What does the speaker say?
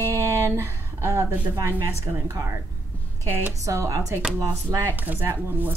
And the Divine Masculine card. Okay, so I'll take the Lost Lack because that one was